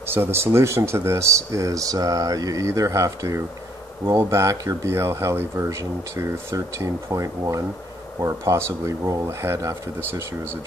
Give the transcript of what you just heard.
So the solution to this is you either have to roll back your BLHeli version to 13.1 or possibly roll ahead after this issue is